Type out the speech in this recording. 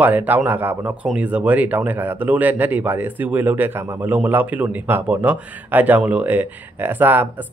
ကလည်းတောင်းတာကပေါ့နော်ခုံနေစပွဲတွေတောင်းတဲ့ခါကျသူတို့လည်းnetတွေပါတယ်အစည်းအဝေးလုပ်တဲ့ခါမှာမလုံမလောက်ဖြစ်လို့နေမှာပေါ့နော်။အဲကြောင့်မလို့အစာ